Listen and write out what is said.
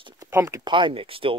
Pumpkin pie mix still.